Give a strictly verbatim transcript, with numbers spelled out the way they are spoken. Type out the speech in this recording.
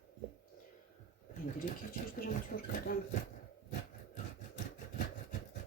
Pendiri keçirdirəm tyorkadan.